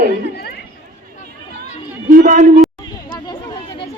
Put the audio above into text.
জীবন।